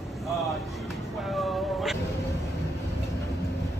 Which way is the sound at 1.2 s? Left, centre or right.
Centre.